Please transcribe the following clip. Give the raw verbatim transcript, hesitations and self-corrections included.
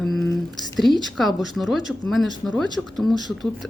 Стрічка або шнурочок. У мене шнурочок, тому що тут